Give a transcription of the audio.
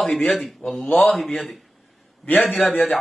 بيدي، والله بيدي، بيدي لا بيدي.